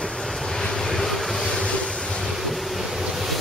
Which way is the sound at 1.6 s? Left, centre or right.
Left.